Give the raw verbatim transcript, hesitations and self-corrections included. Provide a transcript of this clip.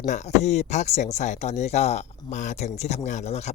ขณะที่พากย์เสียงใส่ตอนนี้ก็มาถึงที่ทำงานแล้วนะครับ